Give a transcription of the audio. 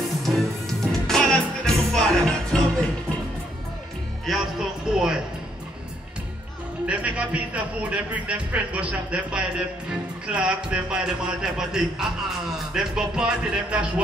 Balance to them, father. You have some boy. They make a piece of food, they bring them friend go shop, they buy them clocks, they buy them all type of things. Them go party, them dash.